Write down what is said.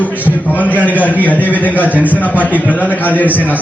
శ్రీ పవన్ కళ్యాణ్ గారికి, అదేవిధంగా జనసేన పార్టీ ప్రధాన కార్యదర్శి అయిన.